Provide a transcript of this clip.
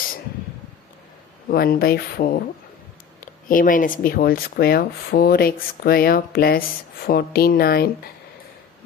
1 by 4 a minus b whole square 4x square plus 49.